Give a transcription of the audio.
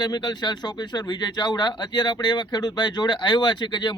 Chemical sales officer Vijay Chavda. અત્યારે આપણે એવા ખેડૂત ભાઈ જોડે આવ્યા છે કે જે